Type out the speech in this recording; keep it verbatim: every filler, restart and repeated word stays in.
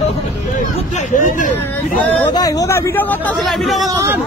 হোদাই হোদাই video করতেছি ভাই, video করতেছি।